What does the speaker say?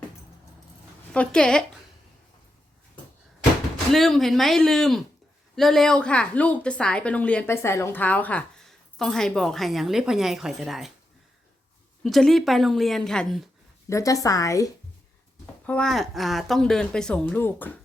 Forget ลืมเห็นไหมลืม เร็วๆค่ะ ลูกจะสายไปโรงเรียนไปใส่รองเท้าค่ะ ต้องให้บอกให้อย่างเล็กพะไยข่อยก็ได้ มันจะรีบไปโรงเรียนค่ะ เดี๋ยวจะสาย เพราะว่าต้องเดินไปส่งลูก